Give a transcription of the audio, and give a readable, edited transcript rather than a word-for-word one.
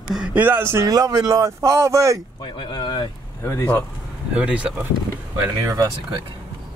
He's actually loving life. Harvey! Wait. Who are these lot? Who are these lot, bruv? Wait, let me reverse it quick.